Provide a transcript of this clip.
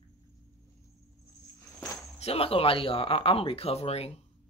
See, I'm not gonna lie to y'all. I'm recovering.